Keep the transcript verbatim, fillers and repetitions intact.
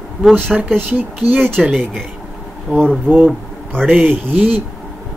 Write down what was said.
वो सरकशी किए चले गए और वो बड़े ही।